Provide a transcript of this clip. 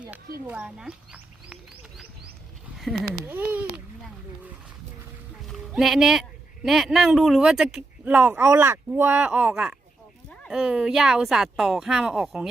อยากขี้วัวนะ นั่งดู แนะแนะแนะนั่งดูหรือว่าจะหลอกเอาหลักวัวออกอ่ะ เออย่าอุตส่าห์ตอกห้ามเอาออกของ